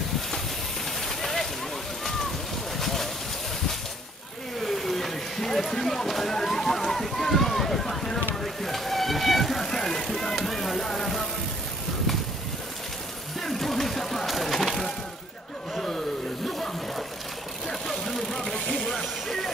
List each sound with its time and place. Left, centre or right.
1.0 s a sound: centre
2.8 s boat: centre
4.6 s run: centre
8.4 s vehicle: centre
10.0 s music: centre
13.4 s a sound: centre
17.8 s vehicle: centre